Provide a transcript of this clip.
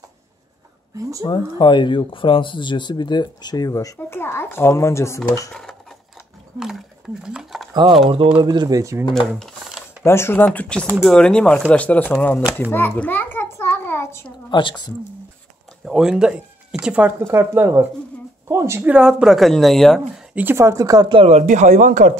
Bence Ha? Hayır, yok. Fransızcası, bir de şeyi var. Bekle, aç. Almancası var. Aa, orada olabilir belki, bilmiyorum. Ben şuradan Türkçesini bir öğreneyim, arkadaşlara sonra anlatayım bunu. Dur. Ben kartları açıyorum. Aç kızım. Ya, oyunda iki farklı kartlar var. Ponçik, bir rahat bırak Alina'yı ya. İki farklı kartlar var. Bir hayvan kartı.